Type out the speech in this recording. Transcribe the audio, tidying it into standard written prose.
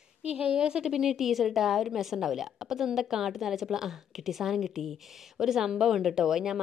ഈ ഹെയേഴ്സ് ഇട്ട് പിന്നെ ടീഷർട്ട് ആ ഒരു മെസ്സ് ഉണ്ടാവില്ല. അപ്പോൾ ഇതെന്താ കാട്ടുന്ന ആലോചിച്ചപ്പോൾ ആ കിട്ടി, സാധനം കിട്ടി, ഒരു സംഭവം ഉണ്ട് കേട്ടോ. അത് ഞാൻ.